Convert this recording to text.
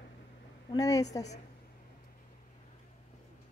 Una de estas.